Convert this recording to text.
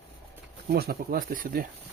Можна покласти сюди.